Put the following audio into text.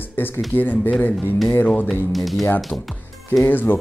Es que quieren ver el dinero de inmediato. ¿Qué es lo